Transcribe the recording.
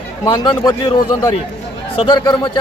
मानधन, बदली, रोजंदारी. सदर कर्मचारी.